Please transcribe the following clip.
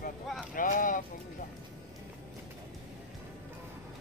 Ya, pemirsa.